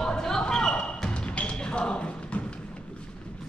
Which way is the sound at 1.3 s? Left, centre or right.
Left.